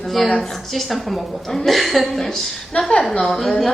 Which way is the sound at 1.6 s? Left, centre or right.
Centre.